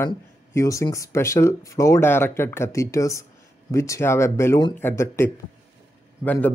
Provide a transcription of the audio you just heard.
Using special flow-directed catheters which have a balloon at the tip. When the